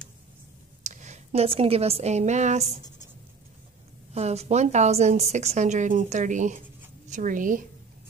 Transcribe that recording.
And that's going to give us a mass of 1,633.